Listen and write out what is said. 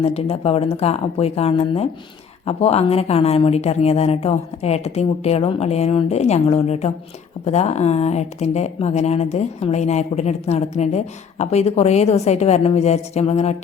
വന്നിട്ടുണ്ട്. അപ്പോൾ അവിടെ നിന്ന് പോയി കാണണമെന്ന്. അപ്പോൾ അങ്ങനെ കാണാൻ വേണ്ടിയിട്ട് ഇറങ്ങിയതാണ് കേട്ടോ. ഏട്ടത്തെയും കുട്ടികളും അളിയനും ഉണ്ട്, ഞങ്ങളും ഉണ്ട് കേട്ടോ. അപ്പോൾ ഇതാ ഏട്ടത്തിന്റെ മകനാണിത്, നമ്മളെ ഈ നായക്കൂട്ടിന്റെ അടുത്ത് നടക്കുന്നുണ്ട്. അപ്പോൾ ഇത് കുറേ ദിവസമായിട്ട് വരണം വിചാരിച്ചിട്ട് നമ്മളിങ്ങനെ.